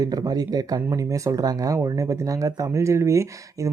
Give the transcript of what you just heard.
அப்படின்ற மாதிரி இங்கே கண்மணியுமே சொல்கிறாங்க. உடனே பார்த்தீங்கன்னா தமிழ்செல்வி இது.